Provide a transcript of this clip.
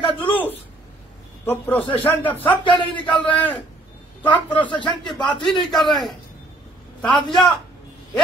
का जुलूस। तो प्रोसेशन जब सबके नहीं निकल रहे हैं तो हम प्रोसेशन की बात ही नहीं कर रहे हैं। ताजिया।